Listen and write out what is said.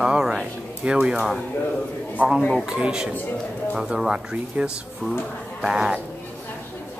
All right, here we are on location of the Rodriguez Fruit Bat.